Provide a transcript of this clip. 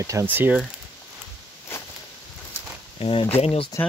Tent's here. And Daniel's tent.